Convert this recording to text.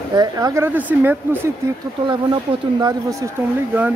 É agradecimento no sentido que eu estou levando a oportunidade e vocês estão ligando.